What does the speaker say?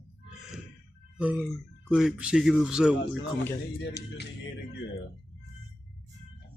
Garip bir şekilde bu sefer uykum geldi. Ne ileri gidiyor ne geri gidiyor ya.